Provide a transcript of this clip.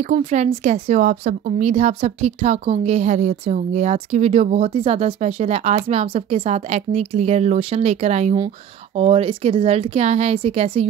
वालेकुम फ्रेंड्स, कैसे हो आप सब। उम्मीद है आप सब ठीक ठाक होंगे, खैरियत से होंगे। आज की वीडियो बहुत ही ज़्यादा स्पेशल है। आज मैं आप सबके साथ acne clear lotion लेकर आई हूँ और इसके रिज़ल्ट क्या हैं, इसे कैसे।